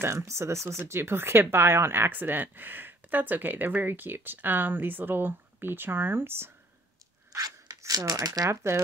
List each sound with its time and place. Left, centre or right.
0.0 s speech: right
7.3 s speech: right
8.7 s speech: right